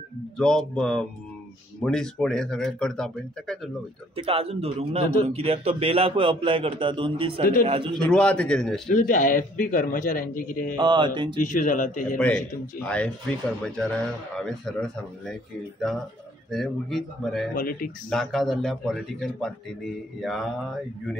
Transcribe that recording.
जो मनीस कोण हें सगळें करता पळय ताकाय धरलो वयतलो. तेका अजून धरूंक ना म्हणून कित्याक तो बेलाकूय अप्लाय करता 2 दीस जाले अजून. सुरवात तेजेर इन्वेस्टिगेशन. ते IFB कर्मचाऱ्यांचे कितें इश्यू जाला तेजेर पळय, तुमची IFB कर्मचाऱ्यांक हांवें सरळ सांगलें की एकदां तेजे उगीच मरे पॉलिटिक्स नाका जाल्ल्या पॉलिटिकल पार्टींनी ह्या.